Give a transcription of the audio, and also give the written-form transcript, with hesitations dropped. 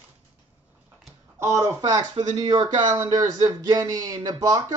Auto Facts for the New York Islanders, Evgeny Nabokov.